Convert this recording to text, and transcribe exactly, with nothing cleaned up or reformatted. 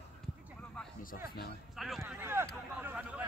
He's off now.